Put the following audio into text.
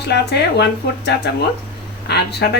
মশলা আছে 1/4 চা চামচ, আর সাদা।